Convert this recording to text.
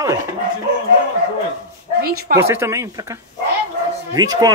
Continua a mesma coisa. 20 pau. Vocês também, pra cá. 20 conto.